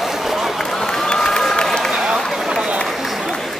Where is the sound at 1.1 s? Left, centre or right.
Centre.